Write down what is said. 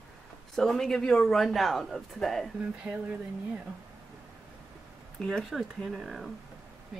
So let me give you a rundown of today. Even paler than you. You actually look tanner now.